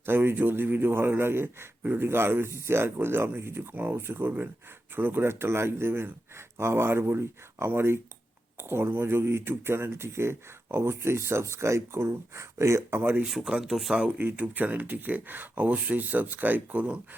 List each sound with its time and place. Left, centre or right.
0.0 s a man's voice: right
1.8 s speech: right
2.0 s a man's voice: right
13.0 s a man's voice: right
13.2 s speech: centre
14.2 s speech: right